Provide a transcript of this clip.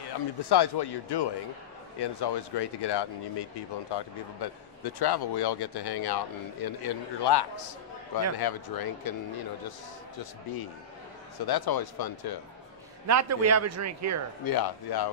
I mean, besides what you're doing, and it's always great to get out and you meet people and talk to people, but the travel, we all get to hang out and relax, go out and have a drink and, you know, just be. So that's always fun too. Not that we have a drink here. Yeah.